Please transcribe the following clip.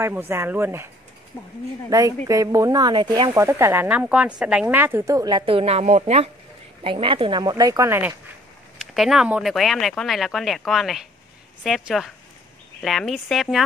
Quay một dàn luôn này. Đây, cái 4N này thì em có tất cả là 5 con, sẽ đánh mã thứ tự là từ N1 nhá. Đánh mã từ N1, đây con này này. Cái N1 này của em này, con này là con đẻ con này. Xếp chưa? Lá mít xếp nhá.